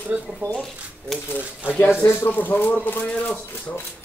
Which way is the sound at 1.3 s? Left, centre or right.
Left.